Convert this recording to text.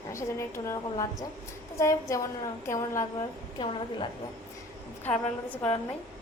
সেজন্য একটু অন্যরকম লাগছে। তো যাই হোক, যেমন কেমন লাগবে, কেমন আর কি লাগবে, খারাপ লাগলে কিছু করার নেই।